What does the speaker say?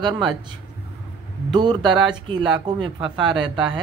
मगरमच्छ दूर दराज के इलाकों में फंसा रहता है।